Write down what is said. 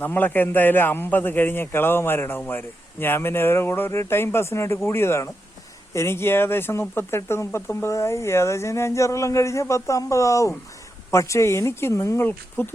നമ്മളൊക്കെ എന്തായാലും 50 കഴിഞ്ഞ കിളവന്മാരാണ് അവന്മാർ. ഞാൻ പിന്നെ അവരെ കൂടെ ഒരു ടൈം പാസിന് വേണ്ടി കൂടിയതാണ്. എനിക്ക് ഏകദേശം 38 39 ആയി. ഏകദേശം ഇനി 5-6 കൊല്ലം കഴിഞ്ഞാൽ 10-50 ആവും. പക്ഷേ എനിക്ക് നിങ്ങൾ പുതു